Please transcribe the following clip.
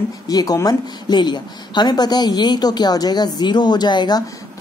ये कॉमन ले लिया। हमें पता है ये तो क्या हो जाएगा, जीरो हो जाएगा।